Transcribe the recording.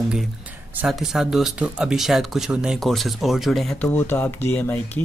होंगे। साथ ही साथ दोस्तों अभी शायद कुछ नए कोर्सेज और जुड़े हैं, तो वो तो आप GMI की।